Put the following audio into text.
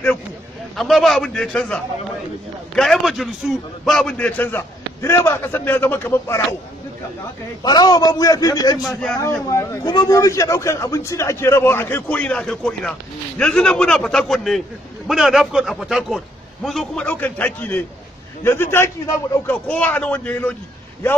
Ku amma ba abin da ya canza. Ga 'yan majalisu, ba abin da ya canza. Direba a ƙasar da ya zama kamar ɓarawo. Ɓarawo ma mu ya fi mu 'yanci, kuma mu muke ɗaukan abinci da ake rabawa a kai ko ina, a kai ko ina. Yanzu nan muna Port ne, muna NAFCON a Port Harcourt, mun zo kuma ɗaukan taki ne. Yanzu taki za mu ɗauka, kowa a nan wanda ya yi lodi. Ya.